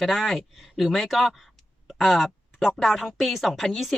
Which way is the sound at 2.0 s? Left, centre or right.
Centre.